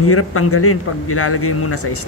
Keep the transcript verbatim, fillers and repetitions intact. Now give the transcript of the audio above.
Hirap tanggalin pag ilalagay mo na sa